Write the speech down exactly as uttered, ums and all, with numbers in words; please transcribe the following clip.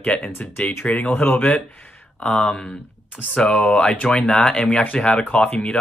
Get into day trading a little bit. Um, so I joined that, and we actually had a coffee meetup.